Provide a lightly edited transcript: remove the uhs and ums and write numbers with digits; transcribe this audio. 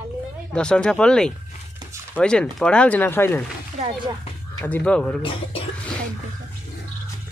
ଦଶମ ଛୁଆ ପଢ଼ିଲେଣି, କହିଛନ୍ତି ପଢ଼ା ହେଉଛି ନା ସରିଲାଣି? ଆଉ ଯିବ ଘରକୁ।